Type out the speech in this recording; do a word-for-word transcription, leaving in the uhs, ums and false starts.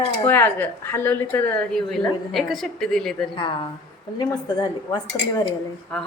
होय अगं, हलवली तर ही होईल. होईल, हा. एकच शिट्टी दिली तरी. हा, पण लय मस्त झाली, वास तर लय भारी आलाय.